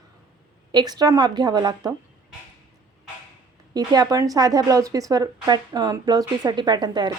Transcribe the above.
Extra माप घ्यावं लागतं. इथे आपण साध्या ब्लाऊज पीससाठी पॅटर्न तयार.